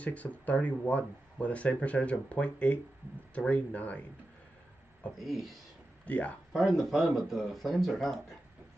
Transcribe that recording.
Of 31 with a save percentage of .839. Eesh. Yeah. Pardon the pun, but the Flames are hot.